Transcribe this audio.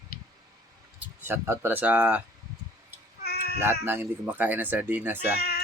Shout out pala sa lahat ng hindi kumakain ng sardinas ha.